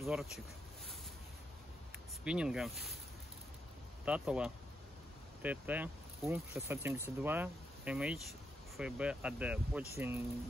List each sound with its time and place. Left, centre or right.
0.0 s speech: centre
2.2 s speech: centre
4.0 s speech: centre